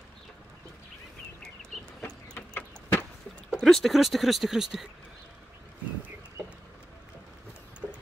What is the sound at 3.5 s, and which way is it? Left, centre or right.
Speech, centre.